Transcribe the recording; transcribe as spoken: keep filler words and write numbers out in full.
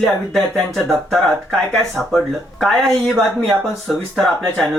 विद्यार्थ्यांच्या दप्तरात काय काय सापडलं, काय आहे ही बातमी आपण सविस्तर आपल्या चॅनल.